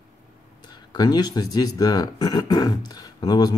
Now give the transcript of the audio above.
Конечно, здесь, да, она возможно.